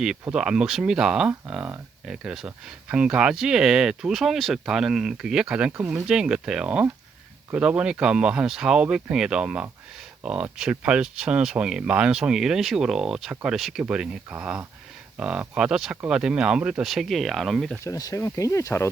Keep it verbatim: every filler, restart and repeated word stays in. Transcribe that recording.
포도 안 먹습니다. 어, 예, 그래서 한 가지에 두 송이씩 다는 그게 가장 큰 문제인 것 같아요. 그러다 보니까 뭐 한 사오백 평에도 막 어, 칠, 팔천 송이, 만 송이 이런 식으로 착과를 시켜버리니까 어, 과다 착과가 되면 아무래도 색이 안 옵니다. 저는 색은 굉장히 잘